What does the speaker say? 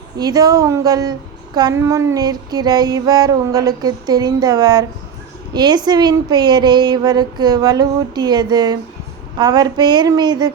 இதோ உங்கள் கண்முன் நிற்கிற இவர் உங்களுக்குத் தெரிந்தவர். இயேசுவின் பெயரே இவருக்கு வலுவூட்டியது. அவர் பெயர் மீது.